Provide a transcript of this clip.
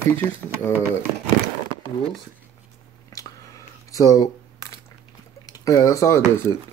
Pages, rules. So yeah, that's all it is.